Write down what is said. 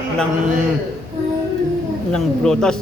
Ng prutas.